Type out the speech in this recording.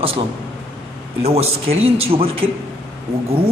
أصلا؟ اللي هو scalene tubercle و groove.